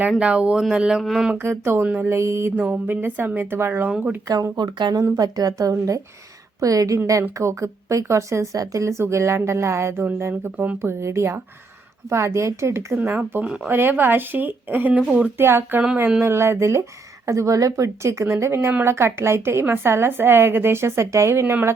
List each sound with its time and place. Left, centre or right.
0.2 s speech: centre
1.4 s a woman's voice: right
1.8 s speech: right
2.0 s a woman's voice: right
2.6 s speech: right
4.5 s speech: right
5.1 s a woman's voice: right
8.5 s a woman's voice: right
13.0 s a woman's voice: right